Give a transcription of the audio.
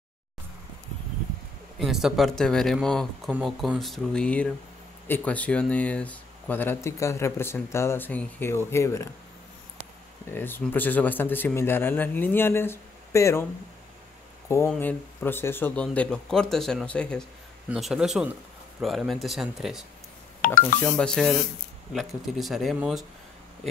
En esta parte veremos cómo construir ecuaciones cuadráticas representadas en GeoGebra. Es un proceso bastante similar a las lineales, pero con el proceso donde los cortes en los ejes no solo es uno, probablemente sean tres. La función va a ser la que utilizaremos.